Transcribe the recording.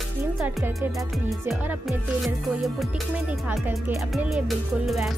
Screenshot करके रख लीजिए और अपने टेलर को या बुटीक में दिखा करके अपने लिए बिल्कुल वैसा।